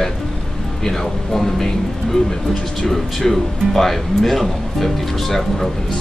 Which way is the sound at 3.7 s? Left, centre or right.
Centre.